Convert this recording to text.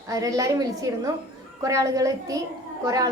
അവരെല്ലാവരും വിളിച്ചിരുന്നു. കുറേ ആളുകൾ എത്തി, കുറേ.